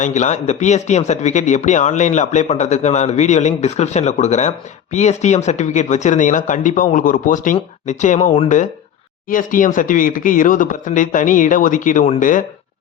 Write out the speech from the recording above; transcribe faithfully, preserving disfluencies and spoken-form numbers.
வாங்கிக்கலாம். இந்த PSTM certificate எப்படி ஆன்லைனில் அப்ளை பண்ணுறதுக்கு நான் வீடியோ லிங்க் டிஸ்கிரிப்ஷனில் கொடுக்குறேன். பிஎஸ்டிஎம் சர்டிஃபிகேட் வச்சிருந்தீங்கன்னா கண்டிப்பாக உங்களுக்கு ஒரு போஸ்டிங் நிச்சயமாக உண்டு. பிஎஸ்டிஎம் சர்டிஃபிகேட்டுக்கு இருபது பர்சன்டேஜ் தனி இடஒதுக்கீடு உண்டு.